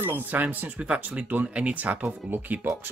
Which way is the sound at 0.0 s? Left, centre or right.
Right.